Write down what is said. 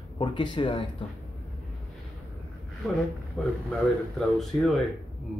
¿Por qué se da esto? Bueno, a ver, traducido es